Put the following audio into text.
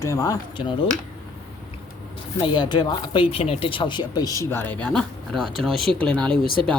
တွင်းမှာကျွန်တော်တို့2ရက်အတွင်းမှာအပိတ်ဖြစ်နေ168အပိတ်ရှိပါတယ်ဗျာနော်။အဲ့တော့ကျွန်တော်ရှေ့ကလင်ဒါလေးကိုစစ်ပြ